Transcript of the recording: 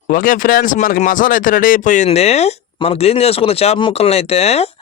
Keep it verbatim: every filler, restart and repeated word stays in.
Okay friends, మనకి మసాలా అయితే ready అయిపోయింది. మనం క్లీన్ చేసుకున్న చేప ముక్కలను అయితే.